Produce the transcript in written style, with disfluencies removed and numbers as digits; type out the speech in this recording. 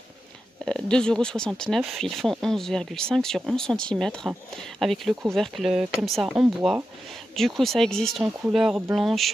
2,69 €, ils font 11,5 sur 11 cm avec le couvercle comme ça en bois. Du coup, ça existe en couleur blanche.